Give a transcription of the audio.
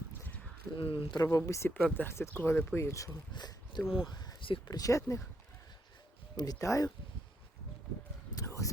Прабабусі, правда, святкували по-іншому. Тому всіх причетних вітаю.